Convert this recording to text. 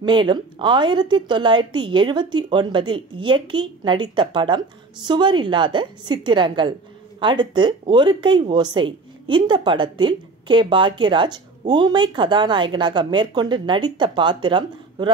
மேலும் 1979 இயக்கி நடித்த படம் சுவரில்லாத சித்திரங்கள். அடுத்து ஒரு கை ஓசை. இந்த படத்தில் கே. பாக்யராஜ் ஊமை கதாநாயகனாக மேற்கொண்டு நடித்த பாத்திரம்.